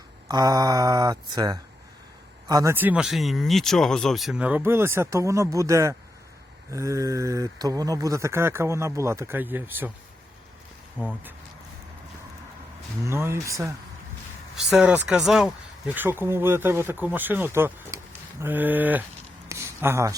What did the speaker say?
А на цій машині нічого зовсім не робилося, то воно буде така, яка вона була, така є. Все. От. Ну і все. Все розказав. Якщо кому буде треба таку машину, то. Ага.